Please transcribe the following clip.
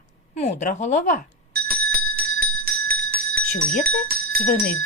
Мудра голова. Чуєте, дзвенить.